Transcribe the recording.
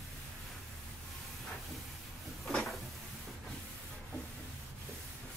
(no speech)